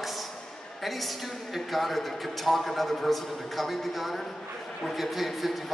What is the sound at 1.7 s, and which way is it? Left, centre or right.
Speech, centre.